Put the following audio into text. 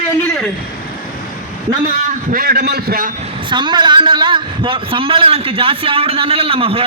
ಎನ್ನಿದೇರು ನಮ್ಮ ಹೋರಾಟ ಮಲ್ಪ ಸಂಬಳ ಆನಲ್ಲ, ಸಂಬಳ ನಂಗೆ ಜಾಸ್ತಿ ಆವಡದನ್ನಲ್ಲ ನಮ್ಮ.